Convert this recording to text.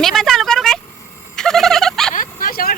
मी पण चालू करू काय?